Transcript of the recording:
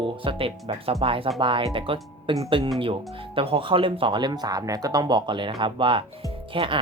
step แบบสบายๆแต่ก็ตึงๆอยู่ แต่พอเข้าเล่ม2กับเล่ม3เนี่ยก็ต้องบอกก่อนเลยนะครับว่าแค่อ่าน